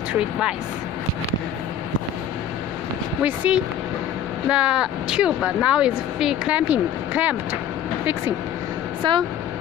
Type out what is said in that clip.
Device. We see the tube now is clamped, fixing. So.